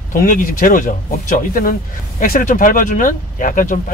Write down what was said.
동력이 지금 제로죠. 없죠. 이때는 엑셀을 좀 밟아주면 약간 좀.